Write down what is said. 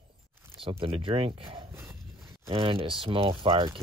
Something to drink, and a small fire kit.